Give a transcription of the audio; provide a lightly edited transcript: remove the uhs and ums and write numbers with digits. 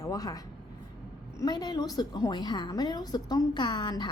อะค่ะ ไม่ได้รู้สึกโหยหา ไม่ได้รู้สึกต้องการ